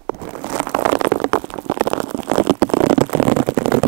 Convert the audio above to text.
(no speech)